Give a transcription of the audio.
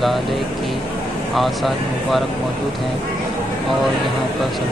की आसार मुबारक मौजूद हैं और यहाँ पर।